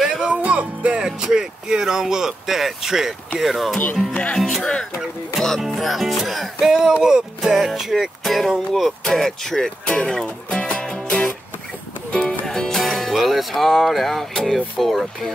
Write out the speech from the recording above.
Baby, whoop that trick, get on, whoop that trick, get on. Whoop that trick, baby, whoop that trick. Baby, whoop that trick, get on, whoop that trick, get on. Well, it's hard out here for a pimp.